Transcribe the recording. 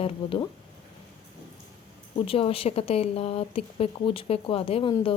ಇರ್ಬೋದು. ಉಜ್ಜೋ ಅವಶ್ಯಕತೆ ಇಲ್ಲ, ತಿಕ್ಕಬೇಕು ಉಜ್ಜಬೇಕು ಅದೇ ಒಂದು.